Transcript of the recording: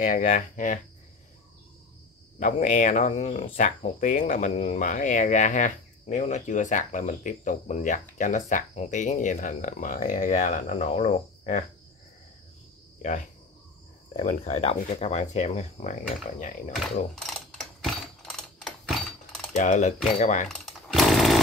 E ra ha. Đóng E nó sặc một tiếng là mình mở E ra ha. Nếu nó chưa sặc là mình tiếp tục mình giặt cho nó sặc một tiếng vậy là nó mở E ra là nó nổ luôn ha. Rồi để mình khởi động cho các bạn xem ha. Máy rất là nhạy nổ luôn. Trợ lực nha các bạn.